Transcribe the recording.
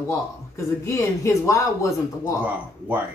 Wall. Because again, his why wasn't the wall. Wow, right.